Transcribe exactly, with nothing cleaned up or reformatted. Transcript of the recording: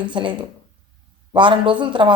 లేదు. వారం రోజుల తర్వాత.